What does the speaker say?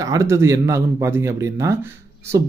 அடுத்தது என்ன ஆகும்னு பார்த்தீங்க அப்படின்னா, ஸோ